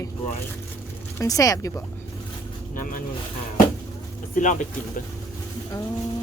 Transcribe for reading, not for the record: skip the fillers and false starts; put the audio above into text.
มันแซ่บอยู่บ่ น้ำองุ่นขาว ຊິລອງໄປກິນເບິ່ງ. ອໍ